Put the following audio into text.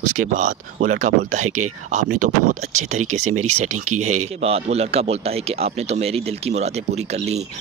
उसके बाद वो लड़का बोलता है कि आपने तो बहुत अच्छे तरीके से मेरी सेटिंग की है। उसके बाद वो लड़का बोलता है कि आपने तो मेरी दिल की मुरादें पूरी कर ली।